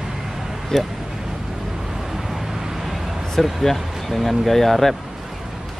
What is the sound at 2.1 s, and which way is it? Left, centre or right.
Vehicle, centre.